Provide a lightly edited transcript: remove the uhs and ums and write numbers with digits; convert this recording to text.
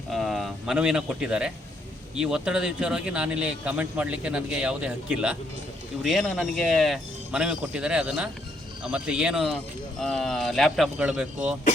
ಮನವಿಯನ್ನು ಕೊಟ್ಟಿದ್ದಾರೆ. ಈ ಒತ್ತಡದ ವಿಚಾರವಾಗಿ ನಾನಿಲ್ಲಿ ಕಮೆಂಟ್ ಮಾಡಲಿಕ್ಕೆ ನನಗೆ ಯಾವುದೇ ಹಕ್ಕಿಲ್ಲ. ಇವರೇನು ನನಗೆ ಮನವಿ ಕೊಟ್ಟಿದ್ದಾರೆ ಅದನ್ನು, ಮತ್ತು ಏನು ಲ್ಯಾಪ್ಟಾಪ್ಗಳು ಬೇಕು.